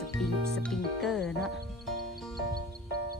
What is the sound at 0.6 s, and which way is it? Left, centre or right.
Speech, centre.